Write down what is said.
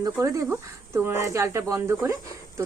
করে দেবো। তোমরা জালটা বন্ধ করে তো।